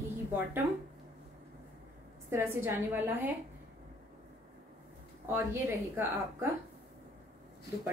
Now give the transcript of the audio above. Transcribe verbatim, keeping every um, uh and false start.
ही bottom इस तरह से जाने वाला है और ये रहेगा आपका दुपट्टा।